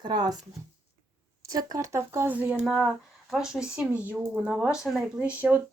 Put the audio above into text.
Ця карта вказує на вашу сім'ю, на ваше найближче.